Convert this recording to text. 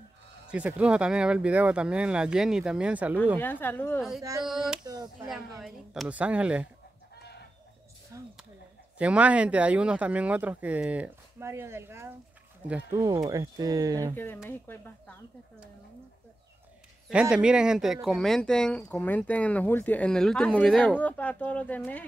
Si se cruza también a ver el video también, la Jenny también, saludos. También saludos. Saludos para Hasta Los Ángeles. ¿Quién más, gente? Hay unos también otros que... Mario Delgado. Ya estuvo, Es que de México hay bastantes, pero de no. Gente, miren, gente, comenten en el último video. Saludos para todos los de México.